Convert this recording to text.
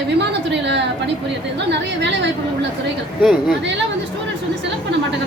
விமானத்துறையில பணிபுரியறது, இதெல்லாம் நிறைய வேலை வாய்ப்புகள் உள்ள துறைகள். அதையெல்லாம் வந்து ஸ்டூடெண்ட்ஸ் வந்து செலக்ட் பண்ண மாட்டேங்கிறாங்க.